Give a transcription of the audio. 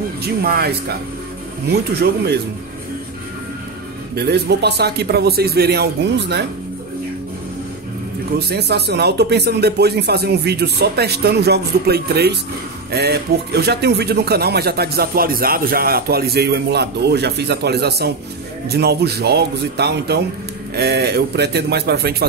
Demais, cara. Muito jogo mesmo. Beleza? Vou passar aqui pra vocês verem alguns, né? Ficou sensacional. Tô pensando depois em fazer um vídeo só testando os jogos do Play 3. Porque eu já tenho um vídeo no canal, mas já tá desatualizado. Já atualizei o emulador, já fiz atualização de novos jogos e tal. Então, eu pretendo mais pra frente fazer